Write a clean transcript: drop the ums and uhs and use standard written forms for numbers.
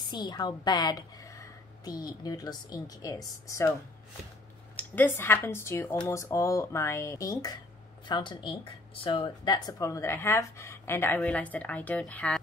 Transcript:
See how bad the Noodler's ink is. So this happens to almost all my ink, fountain ink. So that's a problem that I have, and I realized that I don't have.